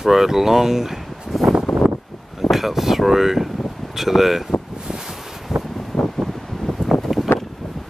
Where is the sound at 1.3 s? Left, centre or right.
Centre.